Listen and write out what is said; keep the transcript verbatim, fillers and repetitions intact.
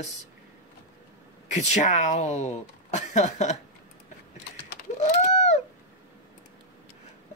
Ka-chow!